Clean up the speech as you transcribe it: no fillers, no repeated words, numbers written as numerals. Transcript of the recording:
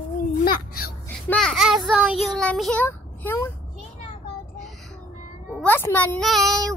My eyes on you, let me hear. What's my name?